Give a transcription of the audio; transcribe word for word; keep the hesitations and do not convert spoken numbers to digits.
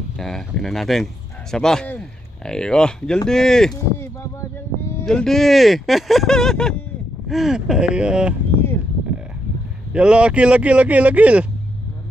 Ah, tingnan natin. Isa pa. Ayo, Jaldi. Jaldi. Ayo. Yalla, akil, akil, akil, akil.